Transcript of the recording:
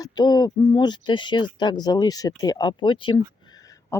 То можете ще так залишити, а потім.